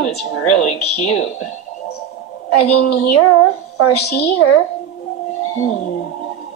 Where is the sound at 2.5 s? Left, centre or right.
Left.